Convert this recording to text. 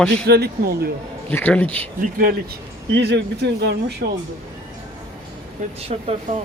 Likralik mi oluyor? Likralik. Likralik. İyice bütün karmaşa oldu. Ve tişörtler falan.